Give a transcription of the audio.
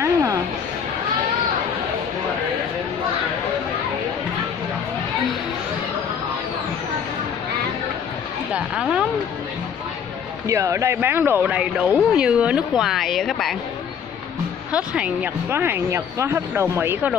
À. Đã lắm. Giờ ở đây bán đồ đầy đủ như nước ngoài vậy các bạn. Hết hàng Nhật có hàng Nhật, có hết đồ Mỹ có đồ.